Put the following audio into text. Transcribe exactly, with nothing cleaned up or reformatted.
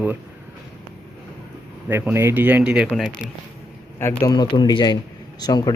দেখুন এই ডিজাইনটি দেখুন, একটি একদম নতুন ডিজাইন শঙ্খ।